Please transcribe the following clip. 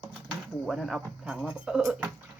อันนี้ปูอันนั้นเอาถังมาเออ